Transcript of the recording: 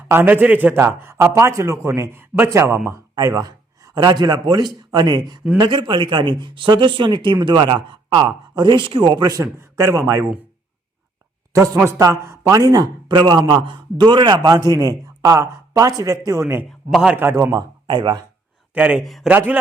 આ નજરે જતા આ પાંચ લોકોને બચાવવામાં આવ્યા. રાજુલા પોલીસ અને નગરપાલિકાની સદસ્યોની ટીમ દ્વારા આ રેસ્ક્યુ ઓપરેશન કરવામાં આવ્યું. ધસમસતા પાણીના પ્રવાહમાં દોરડા બાંધીને આ પાંચ વ્યક્તિઓને બહાર કાઢવામાં આવ્યા, ત્યારે રાજુલા.